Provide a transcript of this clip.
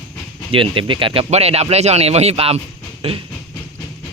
ยื่นเต็มพิกัดครับบ่ได้ดับเลยช่วงนี้บ่มีปาล์ม